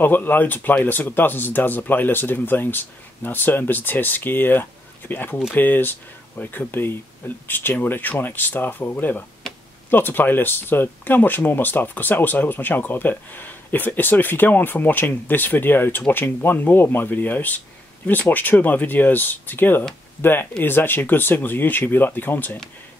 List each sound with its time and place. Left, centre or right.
0.0 s speech: left
9.5 s a sound: centre
9.8 s speech: left